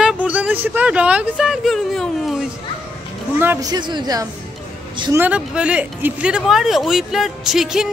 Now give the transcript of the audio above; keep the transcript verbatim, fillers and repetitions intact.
Buradan ışıklar daha güzel görünüyormuş. Bunlar, bir şey söyleyeceğim. Şunlara böyle ipleri var ya, o ipler çekin.